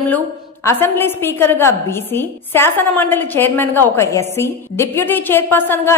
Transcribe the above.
assembly స్పీకర్గా BC, శాసన మండలి చైర్మన్ గా ఒక SC, deputy chairperson గా